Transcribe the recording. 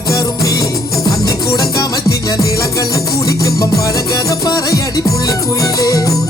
കറുമ്പി അന്തിക്കൂടം കമത്തി ഞാൻ ഇളങ്കള്ള് കുടിക്കുമ്പം പഴങ്കഥ പറയടി പുള്ളിക്കുയിലേ.